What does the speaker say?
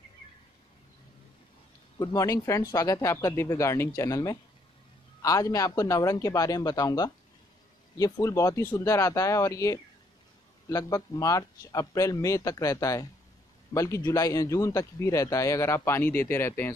Good morning friends, स्वागत है आपका दिव्य गार्डनिंग चैनल में। आज मैं आपको नवरंग के बारे में बताऊंगा। ये फूल बहुत ही सुंदर आता है और ये लगभग मार्च, अप्रैल, मई तक रहता है, बल्कि जुलाई जून तक भी रहता है अगर आप पानी देते रहते हैं।